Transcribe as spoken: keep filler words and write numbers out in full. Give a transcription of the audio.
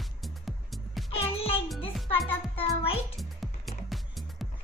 I only like this part of the white.